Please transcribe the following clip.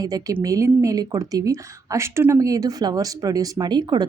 ಇದಕ್ಕೆ ಮೇಲಿನ ಮೇಲೆ ಕೊಡ್ತೀವಿ, ಅಷ್ಟು ನಮಗೆ ಇದು ಫ್ಲವರ್ಸ್ ಪ್ರೊಡ್ಯೂಸ್ ಮಾಡಿ ಕೊಡುತ್ತೆ.